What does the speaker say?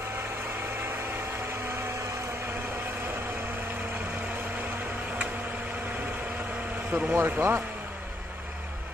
Questo rumore qua.